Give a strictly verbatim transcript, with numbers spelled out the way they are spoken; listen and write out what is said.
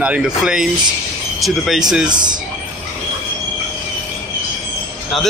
Adding the flames to the bases. Now